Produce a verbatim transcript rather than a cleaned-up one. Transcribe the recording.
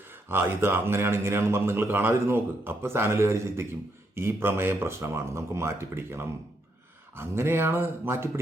ആ ഇത് അങ്ങനെയാണ് ഇങ്ങനെയാണെന്ന് പറഞ്ഞ് നിങ്ങൾ കാണാതിരുന്ന് നോക്ക്. അപ്പോൾ ചാനലുകാർ ചിന്തിക്കും, ഈ പ്രമേയം പ്രശ്നമാണ്, നമുക്ക് മാറ്റി പിടിക്കണം. അങ്ങനെയാണ് മാറ്റി.